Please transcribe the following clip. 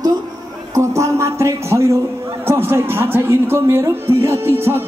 कपाल मात्रै खैरो, कसलाई थाहा छ यिनको मेरो पिरती छ।